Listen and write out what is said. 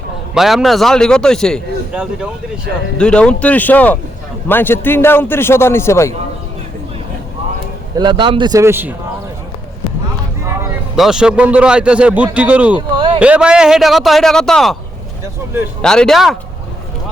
ভাই আপনার জালটি কত হয়েছে? দুইটা 2900। মানুষের তিনটা 2900 দাম নিছে ভাই, এলা দাম দিছে বেশি। দর্শক বন্ধুরা আইতেছে বুটটি গরু। এ ভাই হেটা কত? হেটা কত? আর এটা?